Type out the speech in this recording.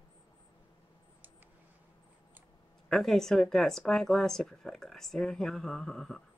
Okay, so we've got Spyglass, Superfly Glass. There, ha, ha, ha, ha.